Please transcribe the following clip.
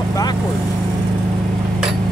Backwards.